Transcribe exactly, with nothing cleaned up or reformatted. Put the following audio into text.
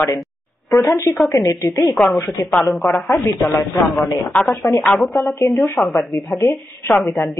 করেন। প্রধান শিক্ষকের নেতৃত্বে এই কর্মসূচি পালন করা হয় বিদ্যালয় প্রাঙ্গণে। আকাশবাণী আগরতলা কেন্দ্রীয় সংবাদ বিভাগে সংবিধান।